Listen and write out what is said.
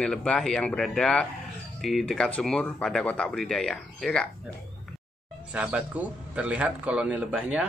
Lebah yang berada di dekat sumur pada kotak budidaya. Ya Kak? Sahabatku, terlihat koloni lebahnya.